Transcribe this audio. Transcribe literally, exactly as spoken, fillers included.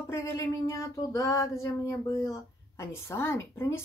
Привели меня туда, где мне было. Они сами принесли.